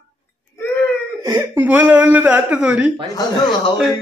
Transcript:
बोला म्हणलं तर आता सॉरी.